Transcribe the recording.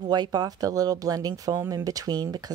Wipe off the little blending foam in between because